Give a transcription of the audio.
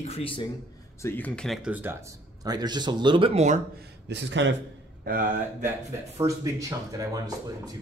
Decreasing so that you can connect those dots. All right, there's just a little bit more. This is kind of that first big chunk that I wanted to split into.